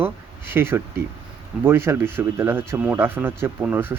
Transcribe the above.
1566। বরিশাল বিশ্ববিদ্যালয় হচ্ছে মোট আসন হচ্ছে 1500।